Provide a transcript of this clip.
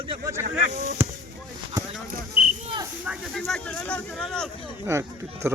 একটি।